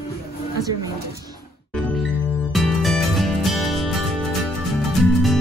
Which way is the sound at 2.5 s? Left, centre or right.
Centre.